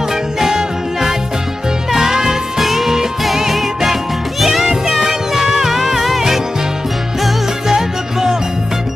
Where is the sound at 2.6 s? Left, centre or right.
Centre.